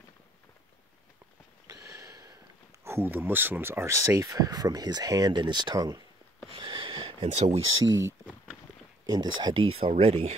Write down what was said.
Who the Muslims are safe from his hand and his tongue. And so we see in this hadith already.